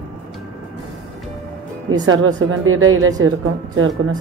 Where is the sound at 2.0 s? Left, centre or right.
Right.